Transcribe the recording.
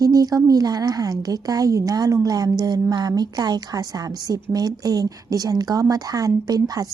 ที่นี่ก็มีร้านอาหารใกล้ๆอยู่หน้าโรงแรมเดินมาไม่ไกลค่ะ 30 เมตรเอง ดิฉันก็มาทานเป็นผัด